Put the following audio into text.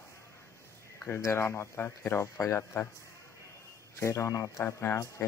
कुछ देर ऑन होता है, फिर ऑफ हो जाता है, फिर ऑन होता है अपने आप, फिर।